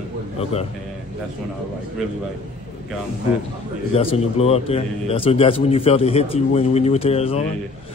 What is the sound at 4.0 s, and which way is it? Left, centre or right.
A man's voice, centre.